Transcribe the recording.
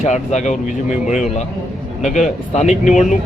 8 जागावर विजय मिळवला. नगर स्थानिक निवडणूक.